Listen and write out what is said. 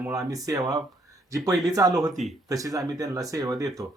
आम्ही सेवा जी पहिली चालू होती तशीच आम्ही त्यांना सेवा देतो.